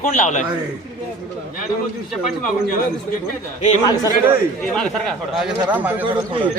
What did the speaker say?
कोण लावलाय? ए, मागे सरका, ए, मागे सरका थोडं. मागे सरा, मागे सरा थोडं.